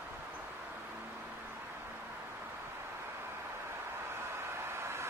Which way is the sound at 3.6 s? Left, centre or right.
Right.